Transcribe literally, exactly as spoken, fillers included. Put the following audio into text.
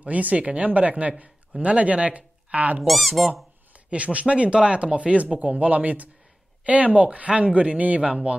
A hiszékeny embereknek, hogy ne legyenek átbaszva. És most megint találtam a Facebookon valamit, EMAG Hungary néven van.